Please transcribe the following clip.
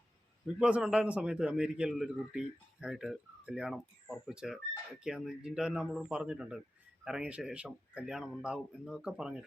Big ബോസിലുണ്ടായിരുന്ന സമയത്ത് അമേരിക്കയിലുള്ളൊരു കുട്ടി ആയിട്ട് കല്യാണം ഉറപ്പിച്ച് ഒക്കെയാന്ന് ജിന്റോ തന്നെ നമ്മളോട് പറഞ്ഞിട്ടുണ്ട്. ഇറങ്ങിയ ശേഷം കല്യാണം ഉണ്ടാകും എന്നൊക്കെ പറഞ്ഞിട്ടുണ്ട്.